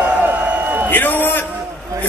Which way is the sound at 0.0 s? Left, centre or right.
Right.